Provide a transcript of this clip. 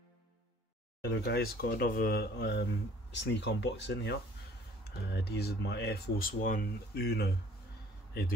Hello guys, got another sneak unboxing here. These are my Air Force One Uno.